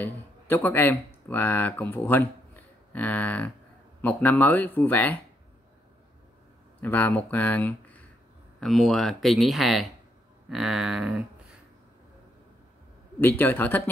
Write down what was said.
Chúc các em và cùng phụ huynh một năm mới vui vẻ và một mùa kỳ nghỉ hè đi chơi thỏa thích nhé.